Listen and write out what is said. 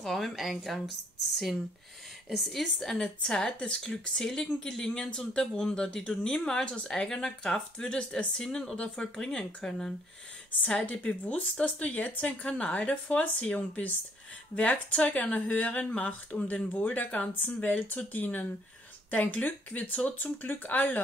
Raum im Einklang sind. Es ist eine Zeit des glückseligen Gelingens und der Wunder, die du niemals aus eigener Kraft würdest ersinnen oder vollbringen können. Sei dir bewusst, dass du jetzt ein Kanal der Vorsehung bist, Werkzeug einer höheren Macht, um dem Wohl der ganzen Welt zu dienen. Dein Glück wird so zum Glück aller.